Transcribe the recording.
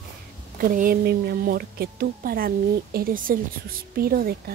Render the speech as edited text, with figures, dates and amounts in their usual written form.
Créeme, mi amor, que tú para mí eres el suspiro de cada.